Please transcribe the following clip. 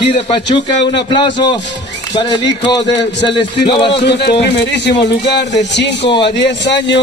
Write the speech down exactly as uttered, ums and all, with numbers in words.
De Pachuca, un aplauso para el hijo de Celestino Basulto. En el primerísimo lugar de cinco a diez años.